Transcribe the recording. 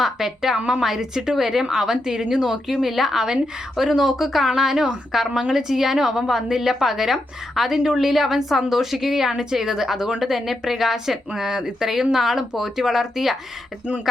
പെറ്റ അമ്മ മരിച്ചിട്ട് വരെ അവൻ തിരിഞ്ഞു നോക്കിയുമില്ല. അവൻ ഒരു നോക്ക് കാണാനോ കർമ്മങ്ങൾ ചെയ്യാനോ അവൻ വന്നില്ല. പകരം അതിന്റെ ഉള്ളിൽ അവൻ സന്തോഷിക്കുകയാണ് ചെയ്തത്. അതുകൊണ്ട് തന്നെ പ്രകാശൻ ഇത്രയും നാളും പോറ്റി വളർത്തിയ